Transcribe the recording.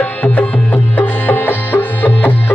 (no speech)